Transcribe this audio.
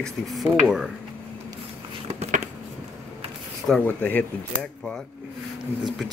64. Start with the hit the jackpot. This